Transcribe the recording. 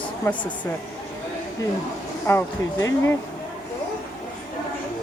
Masası 1650.